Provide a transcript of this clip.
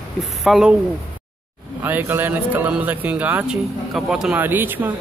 E falou! Aí, galera, instalamos aqui o engate, capota marítima.